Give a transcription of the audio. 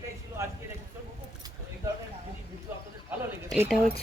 এটা হচ্ছে।